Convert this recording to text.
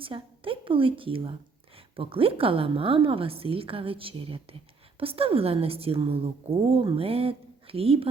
Та й полетіла. Покликала мама Василька вечеряти. Поставила на стіл молоко, мед, хліба.